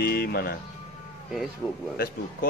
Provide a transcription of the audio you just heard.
Di mana? Facebook, Bang. Facebook.